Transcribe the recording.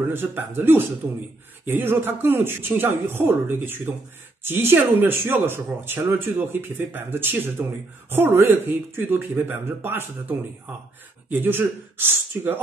轮是60%的动力，也就是说它更倾向于后轮的一个驱动。极限路面需要的时候，前轮最多可以匹配70%的动力，后轮也可以最多匹配80%的动力啊。也就是这个。